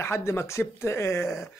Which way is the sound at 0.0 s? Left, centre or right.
Left.